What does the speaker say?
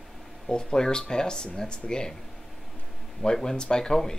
Both players pass, and that's the game. White wins by Komi.